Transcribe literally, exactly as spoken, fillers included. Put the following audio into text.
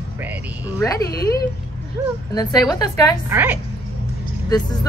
Ready. Ready. And then say it with us, guys. All right. This is the